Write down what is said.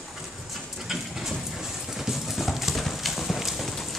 (no speech)